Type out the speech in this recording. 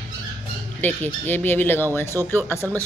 देखिए ये भी अभी लगा हुआ है, सो के असल में।